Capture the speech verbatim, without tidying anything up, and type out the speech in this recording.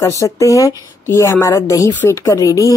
कर सकते हैं। तो ये हमारा दही फेंट कर रेडी है।